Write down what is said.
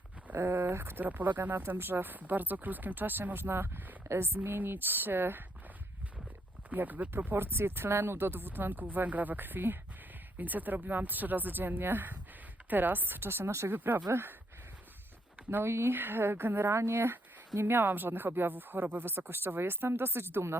Która polega na tym, że w bardzo krótkim czasie można zmienić jakby proporcje tlenu do dwutlenku węgla we krwi. Więc ja to robiłam 3 razy dziennie teraz, w czasie naszej wyprawy. No i generalnie nie miałam żadnych objawów choroby wysokościowej. Jestem dosyć dumna.